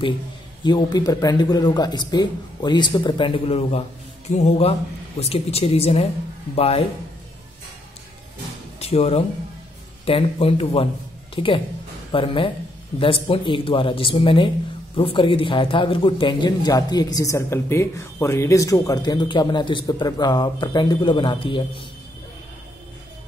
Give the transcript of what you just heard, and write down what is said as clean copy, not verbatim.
पे, ये OP perpendicular होगा इस पे और ये इस पे परपेंडिकुलर होगा। क्यों होगा, उसके पीछे रीजन है बाय थ्योरम 10.1, ठीक है, पर मैं 10.1 द्वारा, जिसमें मैंने प्रूफ करके दिखाया था अगर कोई टेंजेंट जाती है किसी सर्कल पे और रेडियस ड्रॉ करते हैं तो क्या बनाती है, उस पर परपेंडिकुलर बनाती है।